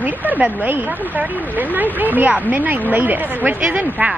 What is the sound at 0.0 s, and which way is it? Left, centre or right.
A woman's voice, right.